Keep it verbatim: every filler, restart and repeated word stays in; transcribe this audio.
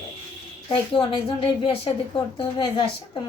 তাই কি অনেকজনের বিয়ের শাদী করতে হবে যার সাথে?